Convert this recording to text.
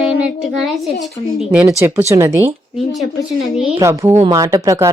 అయినట్టుగానే తెచ్చుకుంది. నేను చెప్పుచున్నది నేను చెప్పుచున్నది ప్రభువు మాట ప్రకారం.